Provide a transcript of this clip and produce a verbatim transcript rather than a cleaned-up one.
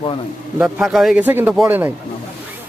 দাঁত ফাঁকা হয়ে গেছে কিন্তু পড়ে নাই।